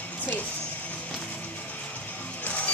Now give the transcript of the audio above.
Sí.